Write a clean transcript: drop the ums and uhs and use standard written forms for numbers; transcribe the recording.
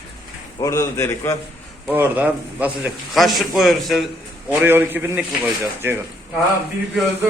Orada da delik var. Oradan basacak. Kaçlık koyuyoruz? Oraya 12 binlik mi koyacağız Ceyhun? Ha bir gözde.